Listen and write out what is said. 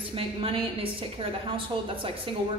To make money, it needs to take care of the household. That's like single work.